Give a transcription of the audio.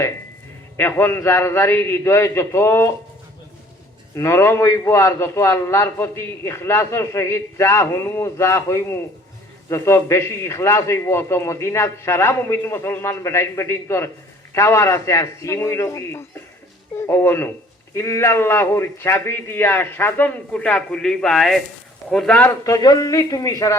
এখন যার যারই হৃদয় যত নরম অইব আর যত আল্লাহর প্রতি ইখলাসর সহিত যা হুনমু, যা কইমু, যত বেশি ইখলাস অইব, অত মদিনাত সারা মুমিন মুসলমান বেটাইন বেটিন্তর টাওয়ার আছে। আর সিম অইল কি অউ অনু। ইল্লাল্লাহুর চাবি দিয়া সাধন কুটা খুলিবায়, খোদার তজল্লি তুমি সারা।